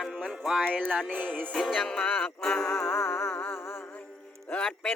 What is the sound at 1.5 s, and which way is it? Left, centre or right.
Music, centre.